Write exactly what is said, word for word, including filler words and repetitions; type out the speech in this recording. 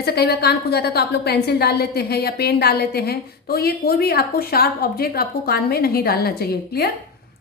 जैसे कई बार कान खुजाता है तो आप लोग पेंसिल डाल लेते हैं या पेन डाल लेते हैं, तो ये कोई भी आपको शार्प ऑब्जेक्ट आपको कान में नहीं डालना चाहिए। क्लियर।